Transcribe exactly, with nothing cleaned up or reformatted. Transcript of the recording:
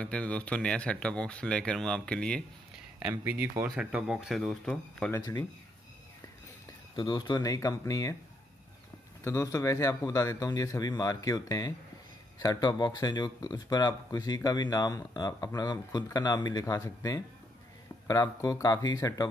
तो दोस्तों नया set top box लेकर हूँ आपके लिए, M P G four set top box है दोस्तों, full H D. तो दोस्तों नई कंपनी है। तो दोस्तों वैसे आपको बता देता हूँ ये सभी मार्के होते हैं set top box हैं जो उस पर आप किसी का भी नाम, अपना खुद का नाम भी लिखा सकते हैं, पर आपको काफ़ी सेट टॉप।